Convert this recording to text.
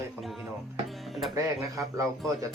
พ่อแม่พี่น้อง อันดับแรกนะครับ เราก็จะ